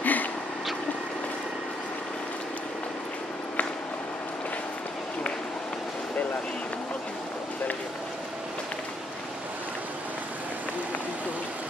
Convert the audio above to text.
Bella. Bella.